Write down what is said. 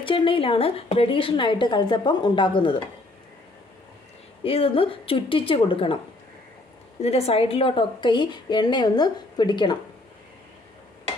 വെളിച്ചെണ്ണയിലാണ് ട്രഡീഷണലായിട്ട് കൽത്തപ്പം ഉണ്ടാക്കുന്നത്. ഇതൊന്ന് ചുറ്റിച്ച് കൊടുക്കണം. ഇതിന്റെ സൈഡിലോട്ടൊക്കെ ഈ എണ്ണയൊന്ന് പിടിക്കണം.